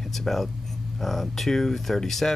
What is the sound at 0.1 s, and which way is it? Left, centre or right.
Speech, centre.